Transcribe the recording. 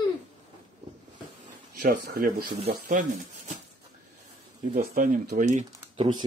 Сейчас хлебушек достанем. И достанем твои трусики.